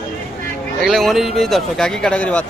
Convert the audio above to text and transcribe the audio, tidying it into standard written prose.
এগুলো 19-20 দর্শক, একই ক্যাটাগরি বাচ্চা।